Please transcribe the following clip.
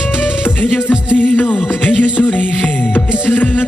Ella es destino, ella es origen, es el relato.